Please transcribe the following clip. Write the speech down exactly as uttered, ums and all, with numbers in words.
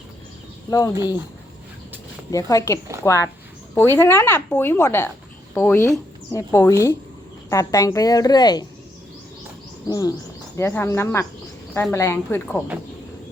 โล่งดี เดี๋ยวค่อยเก็บกวาด ปุ๋ยทั้งนั้นอ่ะ ปุ๋ยหมดอ่ะ ปุ๋ยนี่ปุ๋ย ตัดแต่งไปเรื่อยๆนี่ เดี๋ยวทำน้ำหมักใต้แมลงพืชขม